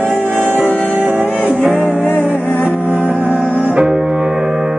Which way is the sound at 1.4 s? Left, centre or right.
Right.